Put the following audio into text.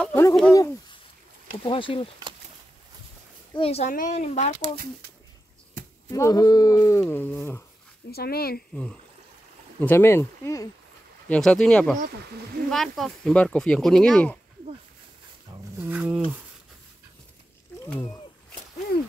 Mana kau punya? Kau hasil. Itu Insamen, Barkov. Insamen. Insamen. Yang satu ini apa? Barkov. Barkov yang kuning ini.